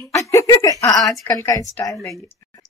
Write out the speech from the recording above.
आजकल का स्टाइल है ये।